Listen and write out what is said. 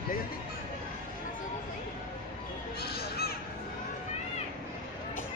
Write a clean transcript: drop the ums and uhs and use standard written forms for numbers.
ले जल्दी।